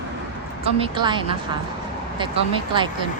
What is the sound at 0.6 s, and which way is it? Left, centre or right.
A woman's voice, centre.